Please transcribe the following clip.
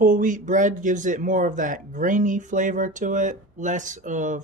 Whole wheat bread gives it more of that grainy flavor to it, less of